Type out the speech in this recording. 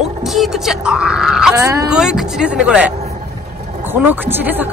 大きい口、あー、すっごい口ですね、これ。この口で魚。